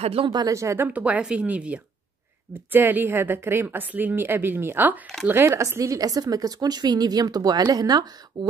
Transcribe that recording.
هاد l'emballage هذا مطبوعة فيه نيفيا، بالتالي هذا كريم أصلي 100%. الغير أصلي للأسف ما كتكونش فيه نيفيا مطبوعة لهنا.